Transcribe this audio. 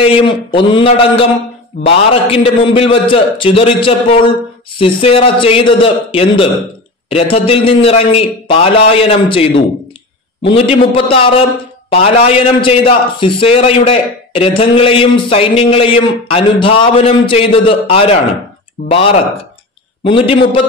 ഒന്നടങ്കം ബാറക്കിന്റെ മുമ്പിൽ വച്ച് ചിതറിച്ചപ്പോൾ സിസേറ ചെയ്തത് എന്ത്? രഥത്തിൽ നിന്നിറങ്ങി പലായനം ചെയ്തു. 336 പലായനം ചെയ്ത സിസേറയുടെ രഥങ്ങളെയും സൈന്യങ്ങളെയും അനുധാവനം ചെയ്തത് ആരാണ്? ബാറക്. 336.